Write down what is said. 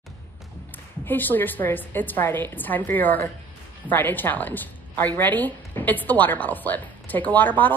Hey Schluter Spurs, it's Friday. It's time for your Friday challenge. Are you ready? It's the water bottle flip. Take a water bottle.